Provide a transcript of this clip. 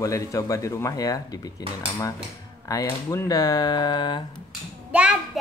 Boleh dicoba di rumah ya, dibikinin sama ayah bunda. Dadah.